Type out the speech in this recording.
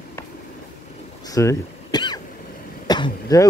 See? There.